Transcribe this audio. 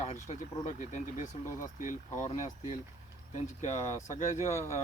हरिष्टाचे product आहे, त्यांचे basal dose असतील, फवारणी असतील, त्यांची सगळ्या जे.